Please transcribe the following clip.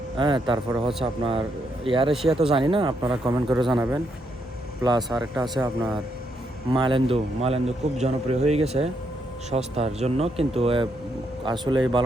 হ্যাঁ, তারপরে হচ্ছে আপনার এয়ার এশিয়া তো জানি না, আপনারা কমেন্ট করে জানাবেন। প্লাস আরেকটা আছে আপনার মালেন্দু। মালেন্দু খুব জনপ্রিয় হয়ে গেছে সস্তার জন্য, কিন্তু আসলে ভালো।